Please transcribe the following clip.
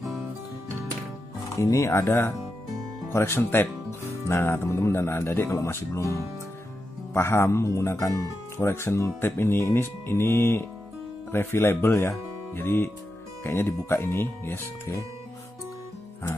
Ini ada correction tape. Nah, teman-teman dan adik-adik kalau masih belum paham menggunakan correction tape ini refillable ya. Jadi kayaknya dibuka ini, yes, oke. Nah,